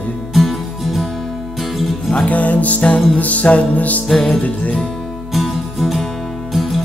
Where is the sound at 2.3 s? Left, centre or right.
Left.